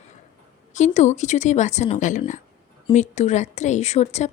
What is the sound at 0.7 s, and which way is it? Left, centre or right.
A woman's voice, left.